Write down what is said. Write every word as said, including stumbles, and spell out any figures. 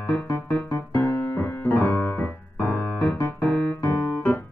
(no speech)